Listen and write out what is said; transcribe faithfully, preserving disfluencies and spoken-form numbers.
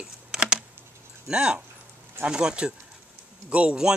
Now, I'm going to go one.